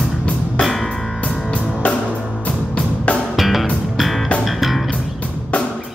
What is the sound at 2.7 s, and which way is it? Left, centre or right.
Music, left.